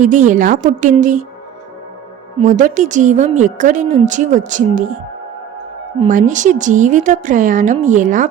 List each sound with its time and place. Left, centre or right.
0.0 s a woman's voice: right
2.4 s a woman's voice: right
6.0 s a woman's voice: right